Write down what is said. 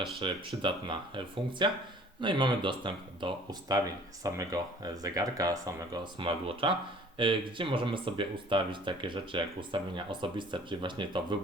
Też przydatna funkcja. No i mamy dostęp do ustawień samego zegarka, samego smartwatcha, gdzie możemy sobie ustawić takie rzeczy jak ustawienia osobiste, czyli właśnie to.